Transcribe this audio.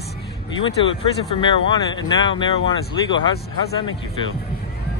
You went to prison for marijuana, and now marijuana is legal. How's that make you feel?